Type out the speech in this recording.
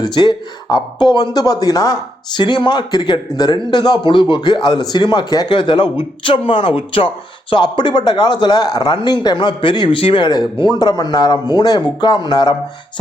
வந்துருச்சு. அப்போ வந்து பார்த்தீங்கன்னா சினிமா, கிரிக்கெட் இந்த ரெண்டு தான் பொழுதுபோக்கு. அதில் சினிமா கேட்கவே தேவையில்ல, உச்சமான உச்சம். ஸோ அப்படிப்பட்ட காலத்தில் ரன்னிங் டைம்லாம் பெரிய விஷயமே கிடையாது. 3.5 மணி நேரம், 3.75 மணி நேரம்.